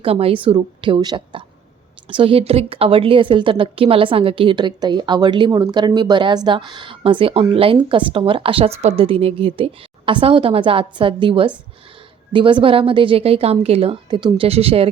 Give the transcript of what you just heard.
कमाई सुरू ठेवू शकता. सो ही ट्रिक आवडली असेल तर नक्की मला सांगा की ही ट्रिक ताई आवडली म्हणून, कारण मी बऱ्याचदा माझे ऑनलाईन कस्टमर अशाच पद्धतीने घेते. असा होता माझा आजचा दिवस. दिवसभरामध्ये जे काही काम केलं ते तुमच्याशी शेअर.